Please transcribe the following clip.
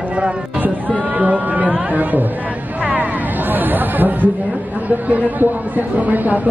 Sa Centro Mercato. Ma'am Jeanette, hanggang kailan po ang Centro Mercato?